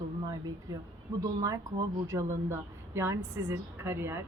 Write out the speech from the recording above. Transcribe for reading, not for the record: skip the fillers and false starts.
Dolunay bekliyor. Bu dolunay Kova burcu alanında, yani sizin kariyer,